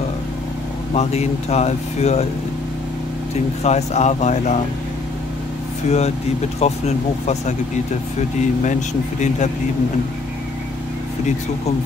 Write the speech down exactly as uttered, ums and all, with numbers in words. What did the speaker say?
Marienthal, für den Kreis Ahrweiler, für die betroffenen Hochwassergebiete, für die Menschen, für die Hinterbliebenen, für die Zukunft.